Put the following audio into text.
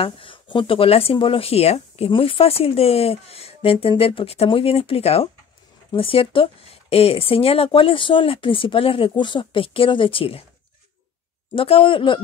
Junto con la simbología, que es muy fácil de entender porque está muy bien explicado, ¿no es cierto? Señala cuáles son los principales recursos pesqueros de Chile. Lo acabo.